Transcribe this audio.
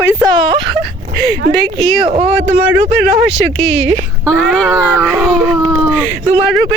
হইছ দেখি। ও, তোমার রূপের রহস্য কি? তোমার রূপের।